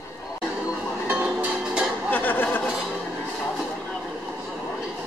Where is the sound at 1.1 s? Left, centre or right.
Centre.